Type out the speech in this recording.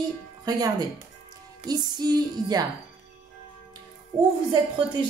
Regardez, ici, il y a où vous êtes protégé.